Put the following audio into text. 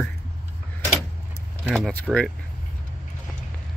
And that's great.